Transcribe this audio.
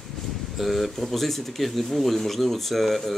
Пропозицій таких не було, і, можливо, це.